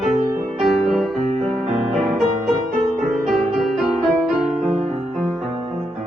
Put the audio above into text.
(no speech)